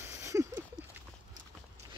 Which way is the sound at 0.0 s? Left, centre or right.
Centre.